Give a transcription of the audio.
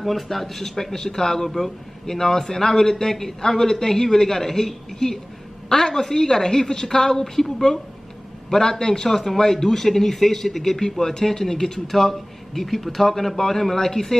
Gonna stop disrespecting Chicago, bro. You know what I'm saying? I really think he really got a hate. I ain't gonna say he got a hate for Chicago people, bro. But I think Charleston White do shit and he say shit to get people attention and get people talking about him. And like he said,